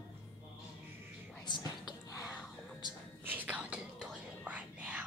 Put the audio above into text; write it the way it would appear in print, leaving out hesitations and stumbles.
We're sneaking out. She's going to the toilet right now.